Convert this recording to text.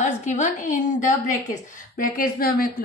Given in the brackets. Brackets में हमें।